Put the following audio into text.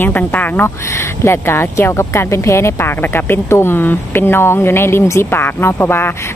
ຫຍັງຕ່າງໆເນາະ ແລະກະກ່ຽວກັບການເປັນແຜໃນປາກ ແລ້ວກະເປັນຕຸ່ມເປັນໜອງຢູ່ໃນລິມສີປາກເນາະ ເພາະວ່າ